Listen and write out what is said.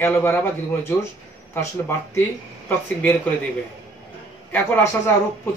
Aloe vera বা ঘৃতকুমারীর juice তার আসলে বাড়তি টক্সিন বের করে দেবে। এখন আসা যায় রোগ।